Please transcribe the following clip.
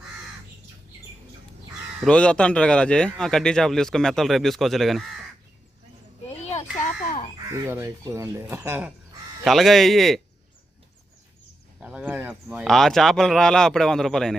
రోజు వస్తా అంటారు కదా అజయ్, కడ్డీ చేపలు తీసుకో, మెత్తలు రేపు తీసుకోవచ్చులే కానీ. ఎక్కువ. కలగా అయ్యి. ఆ చేపలు రాలా, అప్పుడే 100 రూపాయలు అయినాయి.